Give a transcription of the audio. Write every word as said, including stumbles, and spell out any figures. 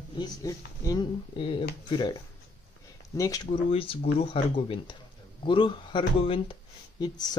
Is it in uh, period. Next Guru is Guru Hargobind. Guru Hargobind is.